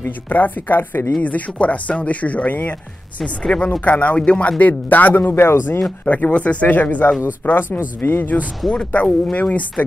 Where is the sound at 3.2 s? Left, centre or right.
Left.